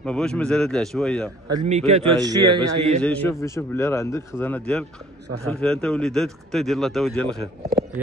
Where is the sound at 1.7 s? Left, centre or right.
Centre.